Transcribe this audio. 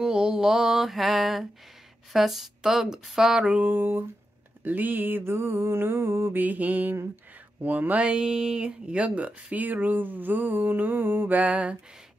الله فاستغفروا لذنوبهم ومن يغفر الذنوب.